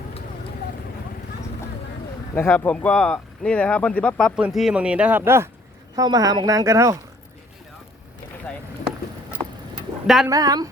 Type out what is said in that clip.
นะครับผมก็นี่นะครับเพิ่นสิมาปรับพื้นที่หม่องนี้นะครับเด้อเข้ามาหาหม่องนางกันเฮา ดันไหมครับ